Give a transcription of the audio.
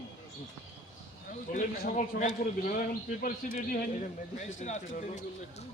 বলে সকাল সকাল করে দিবে, এখন paper sheet ready হয়নি।